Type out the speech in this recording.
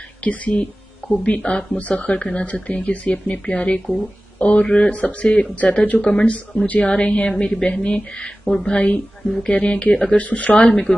किसी को भी आप मुसख्खर करना चाहते हैं, किसी अपने प्यारे को। और सबसे ज़्यादा जो कमेंट्स मुझे आ रहे हैं, मेरी बहनें और भाई, वो कह रहे हैं कि अगर ससुराल में कोई।